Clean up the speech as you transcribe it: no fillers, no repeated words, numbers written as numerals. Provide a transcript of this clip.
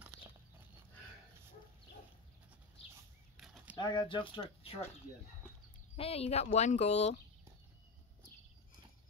Now I got to jumpstart the truck again. Hey, you got one goal.